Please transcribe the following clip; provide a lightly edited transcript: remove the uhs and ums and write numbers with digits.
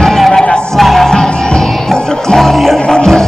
There at the slaughterhouse. There's accordion from this.